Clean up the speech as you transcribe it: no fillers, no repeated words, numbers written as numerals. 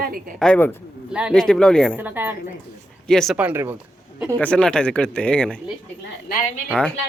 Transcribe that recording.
आहे बघ, लिपस्टिक लावली का नाही? तुला काय वाटतंय? केस पांढरे बघ, कसं नटायचं कळतंय हे का नाही? लिपस्टिक नाही, मी हा? लिपस्टिक.